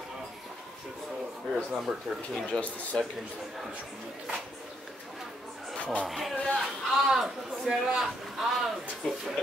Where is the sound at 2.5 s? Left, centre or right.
Centre.